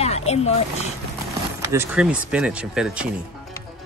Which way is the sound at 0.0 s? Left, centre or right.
Centre.